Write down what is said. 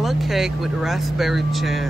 Cake with raspberry jam.